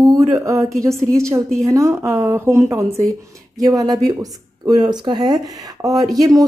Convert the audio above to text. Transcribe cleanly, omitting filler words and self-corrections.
की जो सीरीज़ चलती है ना होम टाउन से, ये वाला भी उसका है। और ये।